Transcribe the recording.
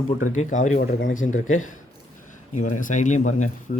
போட்டிருக்கு, Kaveri water connection இருக்குது. இங்கே பாருங்கள், சைட்லேயும் பாருங்கள்.